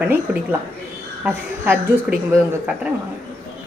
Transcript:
பண்ணி குடிக்கலாம். அது ஜூஸ் குடிக்கும்போது உங்களுக்கு காட்டுறேன் வாங்க.